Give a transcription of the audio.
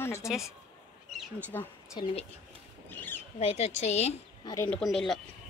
Cut చేసి ఉంచుదాం చిన్నవి. ఇవైతే వచ్చాయి ఆ రెండు కుండీల్లో.